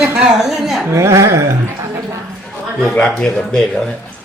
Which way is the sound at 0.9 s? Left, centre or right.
Right.